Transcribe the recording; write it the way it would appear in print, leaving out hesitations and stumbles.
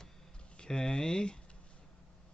Okay.